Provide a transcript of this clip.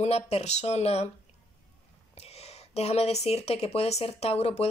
Una persona. Déjame decirte que puede ser Tauro, puede